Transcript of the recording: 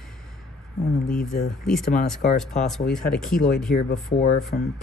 I want to leave the least amount of scar as possible. He's had a keloid here before from